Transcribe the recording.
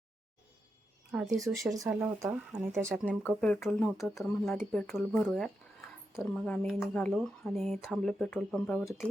आधीच उशीर झाला होता आणि त्याच्यात नेमकं पेट्रोल नव्हतं, तर म्हणलं आधी पेट्रोल भरूयात. तर मग आम्ही निघालो आणि थांबलो पेट्रोल पंपावरती.